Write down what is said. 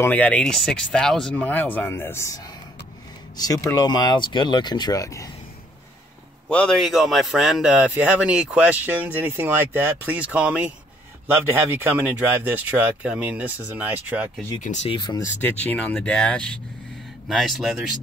Only got 86,000 miles on this. Super low miles, good looking truck. Well, there you go, my friend. If you have any questions, anything like that, please call me. Love to have you come in and drive this truck. I mean, this is a nice truck, as you can see from the stitching on the dash. Nice leather.